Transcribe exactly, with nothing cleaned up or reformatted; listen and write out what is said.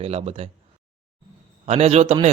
પેલા બધાય. અને જો તમને.